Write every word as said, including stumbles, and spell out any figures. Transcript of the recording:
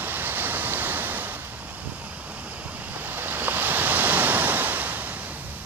(no speech)